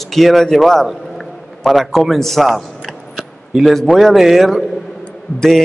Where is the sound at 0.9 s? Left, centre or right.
Centre.